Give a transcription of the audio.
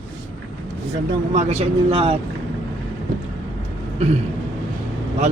Magandang umaga sa inyong lahat.